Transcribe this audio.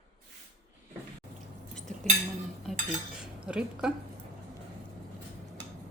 Ось такий у мене обід. Рибка.